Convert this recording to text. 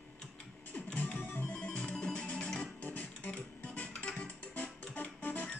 (no speech)